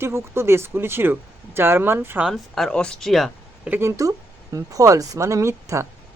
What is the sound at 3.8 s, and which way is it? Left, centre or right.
Speech, right.